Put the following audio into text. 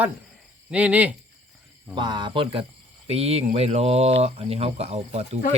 นี่ นี่ ปลาเพิ่นก็ปิ้งไว้รอ อันนี้เฮาก็เอาปลาทู